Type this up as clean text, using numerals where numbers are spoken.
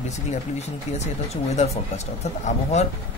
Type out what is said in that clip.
Basically application কী আছে? এটা হচ্ছে ওয়েদার ফরকাস্ট, অর্থাৎ আবহাওয়ার।